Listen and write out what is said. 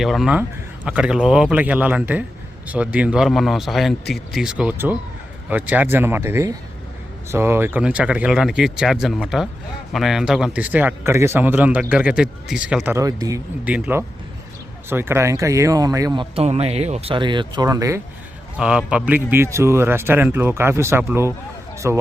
ఎవరన్నా అక్కడికి లోపలికి వెళ్ళాలంటే సో దీని ద్వారా మనం సహాయం తీసుకోవచ్చు. ఛార్జ్ అనమాట ఇది. సో ఇక్కడ నుంచి అక్కడికి వెళ్ళడానికి ఛార్జ్ అనమాట. మనం ఎంత కొంత ఇస్తే అక్కడికి సముద్రం దగ్గరికి అయితే తీసుకెళ్తారు దీంట్లో. సో ఇక్కడ ఇంకా ఏమేమి ఉన్నాయో మొత్తం ఉన్నాయి, ఒకసారి చూడండి. పబ్లిక్ బీచ్, రెస్టారెంట్లు, కాఫీ షాపులు. సో.